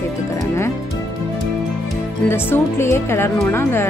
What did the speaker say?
சேர்த்துக்கிறேங்க. இந்த சூட்லேயே கிளறணுன்னா அந்த